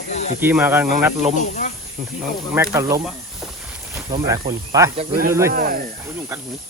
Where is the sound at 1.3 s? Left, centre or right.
Left.